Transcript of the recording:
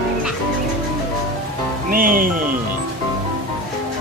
นี่